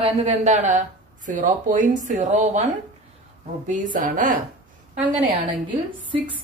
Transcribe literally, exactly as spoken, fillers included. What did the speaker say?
പറയുന്നത് എന്താണ്? Zero point zero one rupees ആണ്. അങ്ങനെയാണെങ്കിൽ സിക്സ്.